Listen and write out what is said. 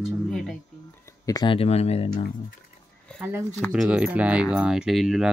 Late అయిపోయింది. ఇట్లాంటి మనం ఏదైనా ఇప్పుడు ఇట్లా ఇల్లు.